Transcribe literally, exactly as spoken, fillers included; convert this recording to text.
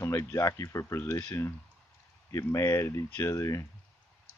They jockey for position, get mad at each other.